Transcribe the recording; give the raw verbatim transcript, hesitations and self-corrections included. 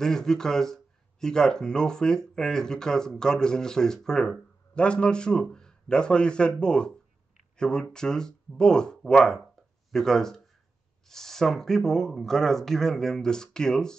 Then it's because he got no faith and it's because God doesn't answer his prayer. That's not true. That's why he said both. He would choose both. Why? Because some people, God has given them the skills.